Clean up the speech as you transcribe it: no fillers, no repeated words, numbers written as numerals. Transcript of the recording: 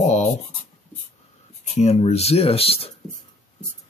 Wall can resist.